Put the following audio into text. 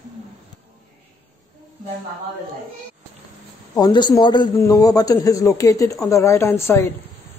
On this model, the Nova button is located on the right hand side.